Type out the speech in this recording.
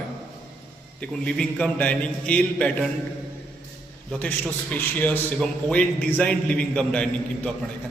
দেখুন, living cum dining L pattern, যথেষ্ট spacious এবং well designed living cum dining কিন্তু আপনারা এখানে।